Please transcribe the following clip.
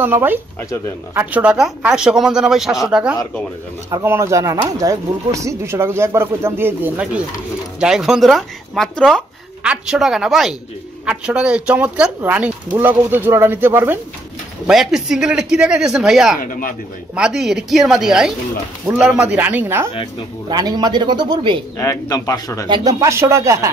না ভাই? আচ্ছা দেন। 800 টাকা। 800 কমান জানা ভাই, 700 টাকা। আর কমানো যায় না। আর কমানো যায় না, না যাই হোক ভুল করছি, 200 টাকা যদি একবার কইতাম দিয়ে দিন নাকি। যাই হোক বন্ধুরা, মাত্র 800 টাকা না ভাই? 800 টাকা এই চমৎকার রানিং গুল্লা কবুতর জোড়াটা নিতে পারবেন। ভাই এক পিস সিঙ্গেল এটা কি দেখাই দিয়েছেন ভাইয়া? এটা মাদি ভাই। মাদি, এটা কি এর মাদি ভাই? গুল্লার মাদি, রানিং না? একদম রানিং মাদির কত পড়বে? একদম 500 টাকা। একদম 500 টাকা।